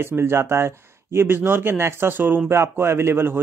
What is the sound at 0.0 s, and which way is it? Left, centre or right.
Speech, right.